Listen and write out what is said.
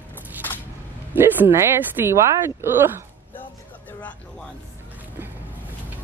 This nasty. Why? Ugh. Don't pick up the rotten ones.